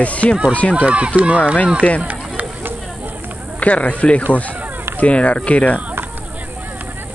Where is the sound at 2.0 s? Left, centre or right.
Right.